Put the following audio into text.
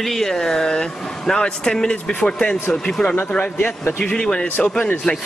Now it's 10 minutes before 10, so people are not arrived yet. But usually when it's open, it's like